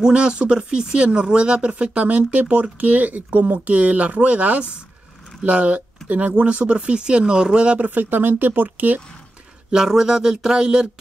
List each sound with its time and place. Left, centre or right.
0.0 s speech: centre
7.9 s speech: right
9.7 s a sound: centre